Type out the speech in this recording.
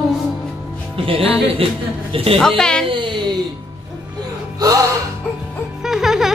Open.